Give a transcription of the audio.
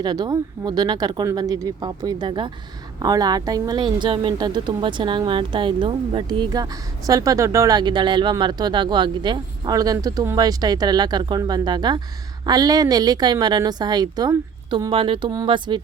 ಇರೋದು. ಮುದ್ದುನ ಕರ್ಕೊಂಡು ಬಂದಿದ್ವಿ ಪಾಪು ಇದ್ದಾಗ. ಅವಳು ಆ ಟೈಮಲ್ಲೇ ಎಂಜಾಯ್ಮೆಂಟ್ ಅಂತೂ ತುಂಬ ಚೆನ್ನಾಗಿ ಮಾಡ್ತಾಯಿದ್ಲು. ಬಟ್ ಈಗ ಸ್ವಲ್ಪ ದೊಡ್ಡವಳಾಗಿದ್ದಾಳೆ ಅಲ್ವಾ, ಮರ್ತೋದಾಗೂ ಆಗಿದೆ. ಅವಳಿಗಂತೂ ತುಂಬ ಇಷ್ಟ ಈ ಥರ ಎಲ್ಲ ಕರ್ಕೊಂಡು ಬಂದಾಗ. ಅಲ್ಲೇ ನೆಲ್ಲಿಕಾಯಿ ಮರನೂ ಸಹ ಇತ್ತು. ತುಂಬ ಅಂದರೆ ತುಂಬ ಸ್ವೀಟ್.